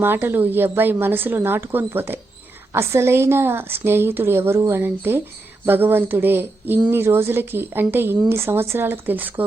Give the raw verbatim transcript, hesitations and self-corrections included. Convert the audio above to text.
మాటలు ఈ అబ్బాయి మనసులో నాటుకొని పోతాయి. అసలైన స్నేహితుడు ఎవరు అనంటే భగవంతుడే. ఇన్ని రోజులకి అంటే ఇన్ని సంవత్సరాలకు తెలుసుకో.